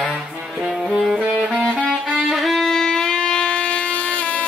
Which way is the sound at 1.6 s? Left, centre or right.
Right.